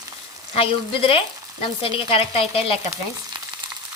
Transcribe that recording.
ಹಾಗೆ ಉಬ್ಬಿದ್ರೆ ನಮ್ಮ ಸಂಡಿಗೆ ಕರೆಕ್ಟ್ ಆಯ್ತಾ ಲೆಕ್ಕ ಫ್ರೆಂಡ್ಸ್.